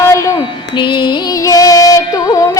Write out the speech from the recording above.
நீயே துணை.